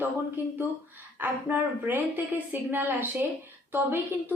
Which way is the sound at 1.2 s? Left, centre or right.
Right.